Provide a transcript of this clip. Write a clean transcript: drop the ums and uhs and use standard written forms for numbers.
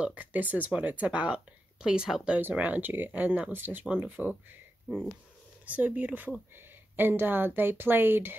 Look, this is what it's about. Please help those around you. And that was just wonderful. And so beautiful. And they played.